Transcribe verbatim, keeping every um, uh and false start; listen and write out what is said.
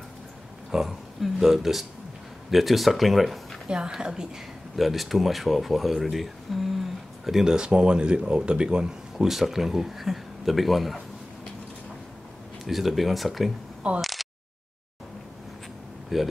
Huh? Mm. The, the, they're still suckling, right? Yeah, a bit. Yeah, it's too much for, for her already. Mm. I think the small one, is it? Or the big one? Who is suckling who? The big one. Ah. Is it the big one suckling? Oh. Yeah.